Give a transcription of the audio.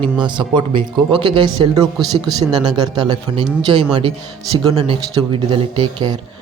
ನಿಮ್ಮ ಸಪೋರ್ಟ್ ಬೇಕು. Okay guys, ಎಲ್ಲರೂ ಖುಷಿ ಖುಷಿಯಿಂದ ನಗರ್ತಾ ಲೈಫನ್ನು ಎಂಜಾಯ್ ಮಾಡಿ. ಸಿಗೋಣ ನೆಕ್ಸ್ಟ್ ವೀಡಿಯೋದಲ್ಲಿ. Take care.